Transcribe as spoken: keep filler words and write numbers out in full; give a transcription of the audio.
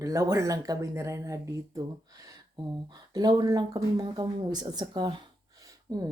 Dalawa na lang kami ni Reinhard dito. Oh, dalawa na lang kami, mga kamuwis, at saka oh,